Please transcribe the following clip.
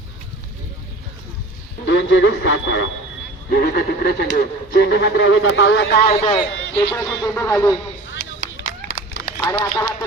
2 चेंडू 7 धावा. विवेका तिसरा चेंडू, चेंडू मात्र हवेत. पाहूया काय होतंय. क्षेत्राची चेंडू झाली आणि आता मात्र.